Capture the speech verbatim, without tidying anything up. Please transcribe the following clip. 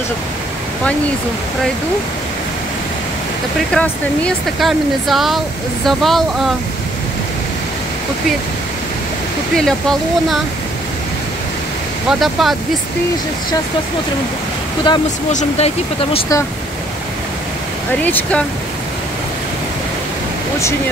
По низу пройду. Это прекрасное место, каменный зал, завал, а, купель, купель Аполлона, водопад Бесстыжий. Сейчас посмотрим, куда мы сможем дойти, потому что речка очень